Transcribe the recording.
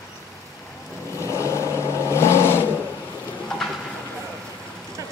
(no speech)